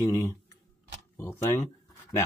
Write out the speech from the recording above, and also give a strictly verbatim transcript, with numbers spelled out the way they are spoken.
Puny little thing. Now,